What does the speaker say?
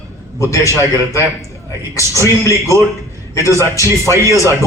ಉದ್ದೇಶ ಆಗಿರುತ್ತೆ. Extremely good. It is actually 5 years.